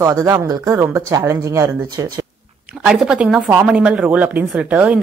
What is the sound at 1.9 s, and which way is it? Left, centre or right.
Speech, right.